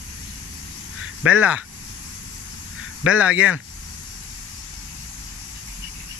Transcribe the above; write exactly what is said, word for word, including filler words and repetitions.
Bella. Bella, gel.